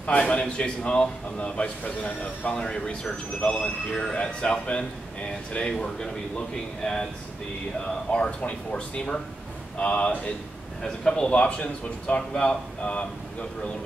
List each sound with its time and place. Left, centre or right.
0.2 s a man's voice: centre
8.1 s a man's voice: left